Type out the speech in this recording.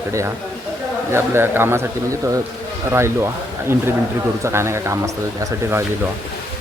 इकडे हा म्हणजे आपल्या कामासाठी म्हणजे तो राहिलो हा. एंट्री बिंट्री करूचा काय ना काय काम असतं, त्यासाठी राहिलेलो हा.